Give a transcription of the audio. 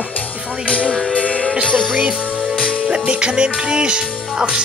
If only you knew. Mr. Breathe, let me come in, please. I'll